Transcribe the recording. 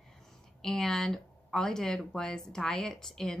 And all I did was dye it in